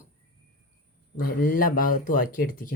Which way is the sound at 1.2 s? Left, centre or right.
Left.